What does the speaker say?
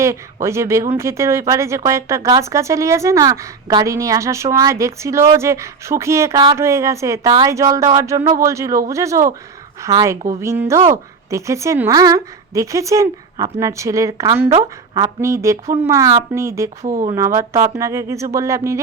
ওই যে বেগুন ক্ষেতের ওই পারে যে কয়েকটা গাছগাছালি আছে না, গাড়ি নিয়ে আসার সময় দেখছিল যে শুকিয়ে কাঠ হয়ে গেছে, তাই জল দেওয়ার জন্য বলছিল, বুঝেছো? হায় গোবিন্দ, দেখেছেন মা, দেখেছেন আপনার ছেলের কাণ্ড? আপনি দেখুন মা, আপনি দেখুন। আবার তো আপনাকে কিছু বললে আপনি।